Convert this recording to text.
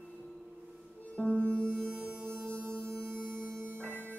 (no speech)